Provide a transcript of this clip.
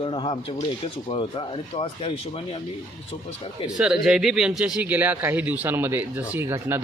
करणं हा आमच्यापुढे एकच उपाय होता आणि तो आज त्या हिशोबाने आम्ही सोपस्कार केले. सर, जयदीप यांच्याशी गेल्या काही दिवसांमध्ये जशी ही घटना.